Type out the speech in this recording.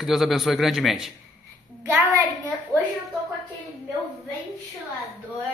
Que Deus abençoe grandemente. Galerinha, hoje eu tô com aquele meu ventilador.